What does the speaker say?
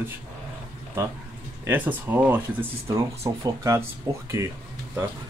Tá? Essas rochas, esses troncos são focados por quê? Tá?